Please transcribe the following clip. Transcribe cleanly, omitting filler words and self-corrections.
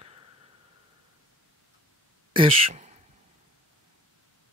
És.